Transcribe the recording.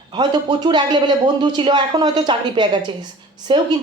হয়তো প্রচুর এক লেভেলে বন্ধু ছিল, এখন হয়তো চাকরি পেয়ে গেছে, সেও কিন্তু।